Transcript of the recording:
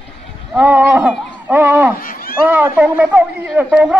Tong me tong i, tong ra.